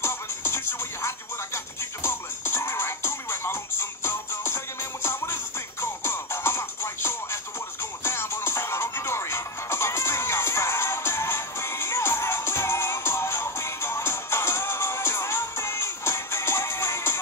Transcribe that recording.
Loving, kiss you where you hot, you what I got to keep you bubbling. Do me right, my lonesome dove. Tell your man one time, what is this thing called love? I'm not quite sure as to what is going down, but I'm feeling hunky-dory about this thing I found.